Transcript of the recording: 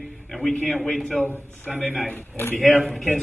And we can't wait till Sunday night. On behalf of Kent